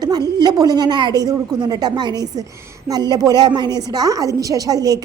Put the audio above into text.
നല്ലപോലെ ഞാൻ ആഡ് ചെയ്ത് കൊടുക്കുന്നുണ്ട് കേട്ടോ. മയണൈസ് നല്ലപോലെ മയണൈസ് ഇടാം. അതിനുശേഷം അതിലേക്ക്